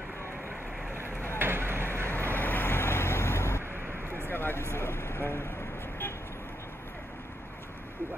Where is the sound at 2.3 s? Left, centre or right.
Left.